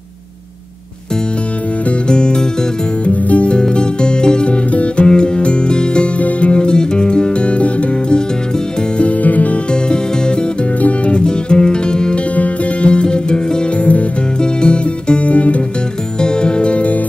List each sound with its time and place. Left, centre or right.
2.0 s music: left
3.1 s music: left
3.5 s music: left
4.5 s music: left
5.0 s music: left
6.1 s music: left
6.5 s music: left
9.2 s music: left
9.7 s music: left
10.8 s music: left
11.1 s music: left
13.7 s music: left
14.4 s music: left
16.2 s music: left